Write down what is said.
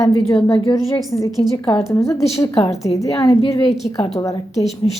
Videomda göreceksiniz, ikinci kartımız da dişil kartıydı. Yani 1 ve 2 kart olarak geçmiş.